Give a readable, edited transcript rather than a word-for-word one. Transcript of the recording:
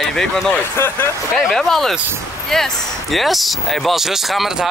Je weet maar nooit. Oké, we hebben alles. Yes. Yes? Hey Bas, rustig aan met het huis.